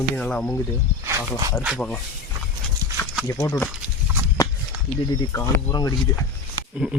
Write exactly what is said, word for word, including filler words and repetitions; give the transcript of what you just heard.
நல்லா அமுங்குது. பார்க்கலாம், அறுத்து பார்க்கலாம். இங்கே போட்டு விடு. இது இது கால் பூரா கடிக்குது.